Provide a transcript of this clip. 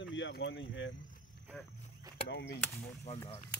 Mi ya gɔn yɛn. Dɔŋ mi mot pa lar.